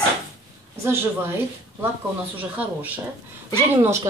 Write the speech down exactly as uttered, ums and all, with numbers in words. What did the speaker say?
Заживает. Лапка у нас уже хорошая. Уже немножко.